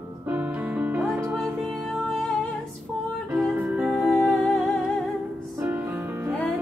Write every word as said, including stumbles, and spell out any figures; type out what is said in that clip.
But with you is forgiveness. And